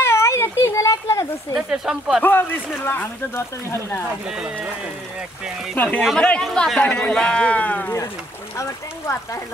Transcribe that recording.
এই রে 3 লাখ লাগা দোষে। দেশের সম্পদ। ও বিসমিল্লাহ। আমি তো দত্তনি হারি না। আমার ট্যাঙ্গো আতা। আমার ট্যাঙ্গো আতা।